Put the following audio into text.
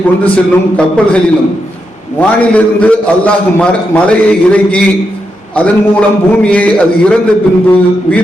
கொண்டு செல்லும் கப்பல்களிலும் வானிலிருந்து அல்லாஹ் மலையை இறக்கி அதன் மூலம் பூமியை அது இறந்த பின்பு.